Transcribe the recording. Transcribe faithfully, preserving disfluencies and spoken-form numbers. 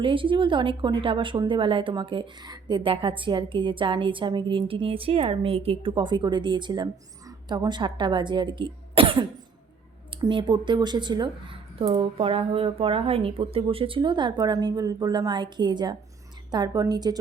এসেছি বলতে অনেকক্ষণ, এটা আবার সন্ধেবেলায় তোমাকে দেখাচ্ছি আর কি, যে চা নিয়েছি, আমি গ্রিন টি নিয়েছি আর মেয়েকে একটু কফি করে দিয়েছিলাম। তখন সাতটা বাজে আর কি। মেয়ে পড়তে বসেছিল, তো পড়া হয়ে পড়া হয়নি, পড়তে বসেছিল। তারপর আমি বললাম আয় খেয়ে যা। তারপর নিচে।